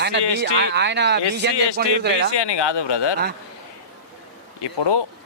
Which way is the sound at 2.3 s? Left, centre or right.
Left.